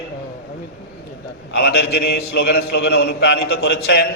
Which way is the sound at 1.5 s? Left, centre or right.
Left.